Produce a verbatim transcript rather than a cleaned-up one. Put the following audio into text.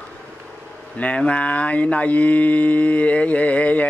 ねまいない。